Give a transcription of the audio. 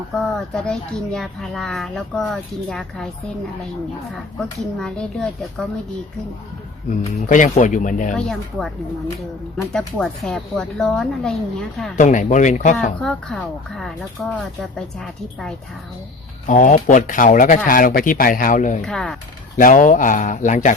ก็จะได้กินยาพาราแล้วก็กินยาคลายเส้นอะไรอย่างเงี้ยค่ะ ก็กินมาเรื่อยๆ แต่ก็ไม่ดีขึ้น อืมก็ยังปวดอยู่เหมือนเดิม ก็ยังปวดอยู่เหมือนเดิม มันจะปวดแสบปวดร้อนอะไรอย่างเงี้ยค่ะ ตรงไหนบริเวณข้อเข่า ข้อเข่าค่ะ แล้วก็จะไปชาที่ปลายเท้า อ๋อปวดเข่าแล้วก็ชาลงไปที่ปลายเท้าเลย ค่ะ แล้วหลังจาก